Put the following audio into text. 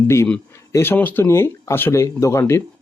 ডিম, এই সমস্ত নিয়েই আসলে দোকানটির।